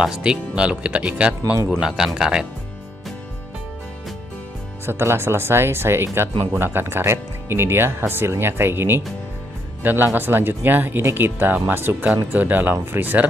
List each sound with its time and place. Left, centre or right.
0.0 s speech: centre
1.8 s speech: centre
4.8 s speech: right